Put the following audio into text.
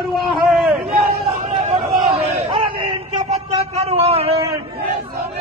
कड़वा है, अरे नीम का पत्ता कड़वा है।